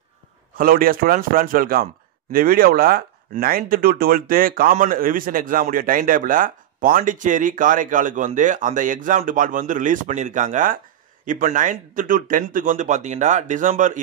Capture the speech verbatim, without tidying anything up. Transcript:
Hello dear students, friends, welcome. இந்த வீடியோவில் ninth to twelfth common revision எக்ஸாமுடைய time டேபிளை பாண்டிச்சேரி, காரைக்காலுக்கு வந்து அந்த எக்ஸாம் டிபார்ட்மெண்ட் வந்து ரிலீஸ் பண்ணியிருக்காங்க. இப்போ நைன்த்து டு டென்த்துக்கு வந்து பார்த்தீங்கன்னா டிசம்பர்.